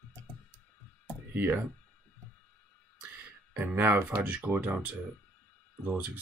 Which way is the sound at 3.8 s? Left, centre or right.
Right.